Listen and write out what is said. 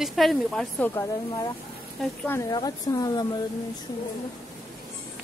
ცისფერი მიყვარს ზოგადად, მაგრამ ეს მწვანე რაღაც ძალიან ლამაზად მეშუნება.